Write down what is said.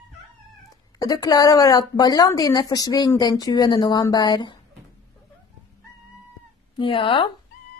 Er du klar over at ballene dine forsvinner den 20. november? Ja.